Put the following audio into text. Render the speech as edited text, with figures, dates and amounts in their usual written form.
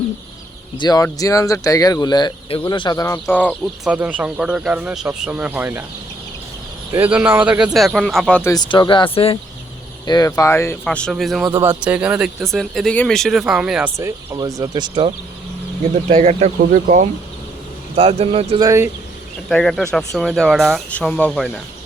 যে অরিজিনাল যে টাইগারগুলো, এগুলো সাধারণত উৎপাদন সংকটের কারণে সবসময় হয় না। তো এই জন্য আমাদের কাছে এখন আপাতত স্টকে আছে প্রায় 500 পিসের মতো বাচ্চা এখানে দেখতেছেন। এদিকে মিশরি ফার্মে আছে অবশ্য যথেষ্ট, কিন্তু টাইগারটা খুবই কম। তার জন্য হচ্ছে যাই টাইগারটা সবসময় দেওয়াটা সম্ভব হয় না।